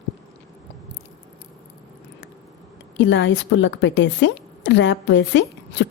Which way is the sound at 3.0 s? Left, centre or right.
Left.